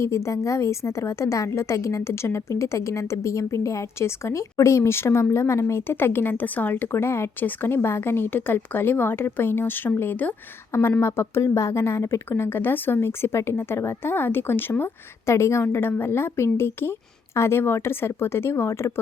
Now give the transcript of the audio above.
ఈ విధంగా వేసిన తర్వాత దాంట్లో తగినంత జొన్నపిండి, తగినంత బియ్యం పిండి యాడ్ చేసుకొని ఇప్పుడు ఈ మిశ్రమంలో మనమైతే తగినంత సాల్ట్ కూడా యాడ్ చేసుకొని బాగా నీట్గా కలుపుకోవాలి. వాటర్ పోయిన అవసరం లేదు. మనం ఆ పప్పులు బాగా నానబెట్టుకున్నాం కదా, సో మిక్సీ పట్టిన తర్వాత అది కొంచెము తడిగా ఉండడం వల్ల పిండికి అదే వాటర్ సరిపోతుంది. వాటర్.